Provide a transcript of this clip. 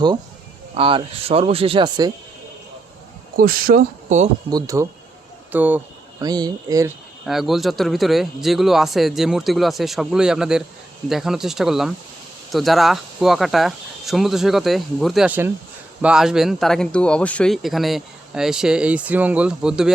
আর সর্বশেষে আছে কশ্যপ বুদ্ধ। তো আমি এর গোল চত্বরের ভিতরে যেগুলো আছে, যে মূর্তিগুলো আছে, সবগুলোই আপনাদের দেখানোর চেষ্টা করলাম। তো যারা কুয়াকাটা সমুদ্র সৈকতে ঘুরতে আসেন বা আসবেন, তারা কিন্তু অবশ্যই এখানে এসে এই শ্রীমঙ্গল বৌদ্ধবিহার।